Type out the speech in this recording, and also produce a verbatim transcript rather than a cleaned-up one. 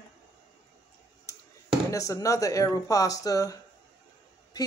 And it's another Aeropasta.